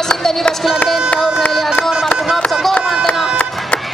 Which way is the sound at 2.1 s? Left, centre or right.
Left.